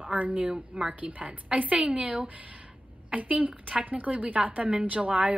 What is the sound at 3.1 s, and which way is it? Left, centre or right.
A woman's voice, right.